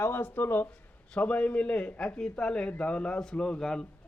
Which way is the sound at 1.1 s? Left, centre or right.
Left.